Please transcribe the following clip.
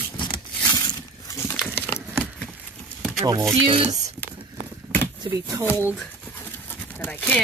I refuse to be told that I can't.